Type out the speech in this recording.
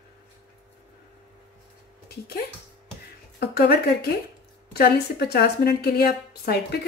ठीक है। और कवर करके 40 से 50 मिनट के लिए आप साइड पे।